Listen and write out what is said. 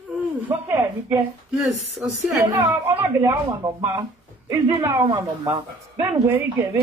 No se ni je. Yes, ọ si ẹre. Ọ na gele ọmwa ne ọ ma. Izzy na ọmwa ne ọ ma. Vbene uwẹ i ghe vbe.